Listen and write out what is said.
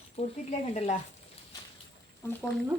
കൊടുത്തിട്ടില്ലെങ്കിണ്ടല്ലോ നമുക്കൊന്നും.